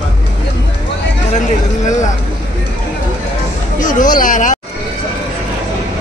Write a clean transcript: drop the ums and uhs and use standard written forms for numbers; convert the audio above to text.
क्यों रो ला रहा?